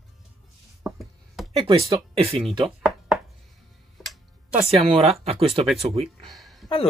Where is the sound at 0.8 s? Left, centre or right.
Centre.